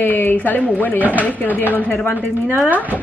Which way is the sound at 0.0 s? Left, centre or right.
Left.